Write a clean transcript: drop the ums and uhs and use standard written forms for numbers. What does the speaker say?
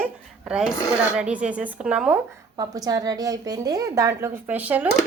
Rice కూడా ready చేసేసుకున్నాము. పప్పుచారు రెడీ అయిపోయింది. దాంట్లో స్పెషల్.